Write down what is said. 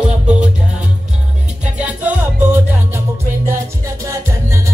Wa boda kati ate owa boda nga mukwenda kiraka.